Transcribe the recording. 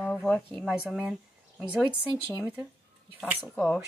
Então, eu vou aqui mais ou menos uns 8 centímetros e faço o corte.